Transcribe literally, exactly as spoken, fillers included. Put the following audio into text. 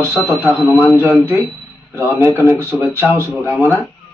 ବର୍ଷ ତଥା ହନୁମାନ ଜୟନ୍ତୀର ଅନେକ ଅନେକ ଶୁଭେଚ୍ଛା ଓ ଶୁଭକାମନା।